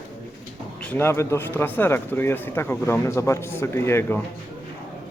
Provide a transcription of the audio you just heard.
Czy nawet do Strassera, który jest i tak ogromny. Zobaczcie sobie jego.